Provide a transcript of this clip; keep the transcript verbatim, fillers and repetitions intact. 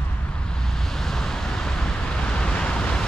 (no speech)